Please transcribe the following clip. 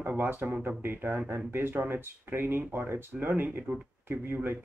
A vast amount of data, and based on its training or its learning, it would give you like